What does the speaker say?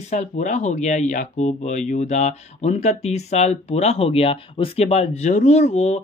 साल पूरा हो गया, याकूब, यूदा, उनका 30 साल पूरा हो गया। उसके बाद जरूर वो